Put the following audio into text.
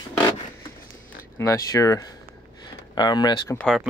And that's your armrest compartment.